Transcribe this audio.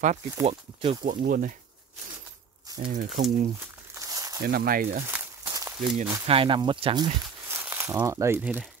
Phát cái cuộn, trơ cuộn luôn đây. Không đến năm nay nữa. Đương nhiên là 2 năm mất trắng đây. Đó, đây thế đây.